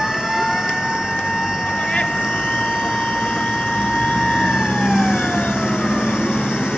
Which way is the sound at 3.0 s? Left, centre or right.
Left.